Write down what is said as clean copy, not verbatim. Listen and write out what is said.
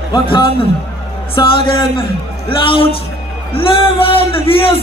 Man kann sagen, laut Löwen, wir